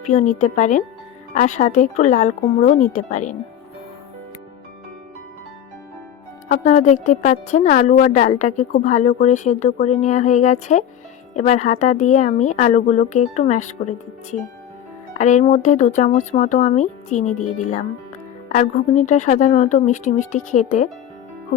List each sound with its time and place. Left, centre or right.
0.0 s a woman's voice: left
6.5 s a woman's voice: left
15.2 s a woman's voice: left